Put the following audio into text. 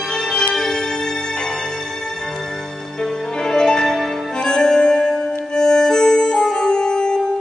(no speech)